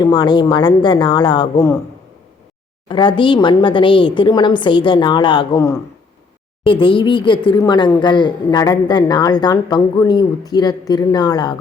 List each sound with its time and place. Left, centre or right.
0.0 s a woman's voice: centre
2.9 s a woman's voice: left